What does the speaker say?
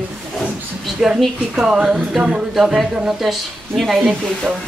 Zbiorniki koło Domu Ludowego, no też nie najlepiej to.